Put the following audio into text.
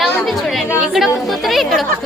ఉంది చూడండి. ఇక్కడ ఒక కూతురు, ఇక్కడ ఒక.